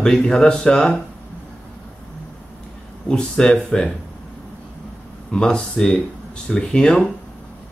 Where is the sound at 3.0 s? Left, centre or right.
Centre.